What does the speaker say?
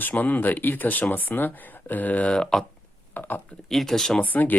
Çalışmanın da ilk aşamasını.